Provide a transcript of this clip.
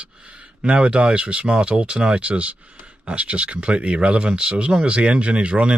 Nowadays with smart alternators, that's just completely irrelevant. So as long as the engine is running,